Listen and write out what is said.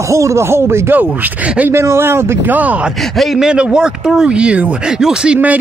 Hold of the Holy Ghost. Amen. Allow the God, amen, to work through you. You'll see